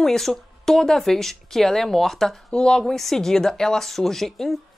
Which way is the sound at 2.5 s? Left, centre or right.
Left.